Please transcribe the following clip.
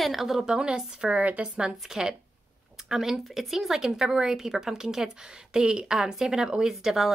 And a little bonus for this month's kit. And it seems like in February, Paper Pumpkin Kits, they Stampin' Up! Always